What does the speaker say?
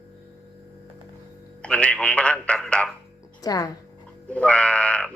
วันนี้ผมบ่ทันตัดดับ จ้ะ เพราะว่า